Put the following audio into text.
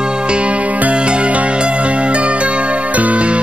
(no speech)